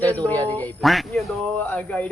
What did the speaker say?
ഇനി എന്തോ.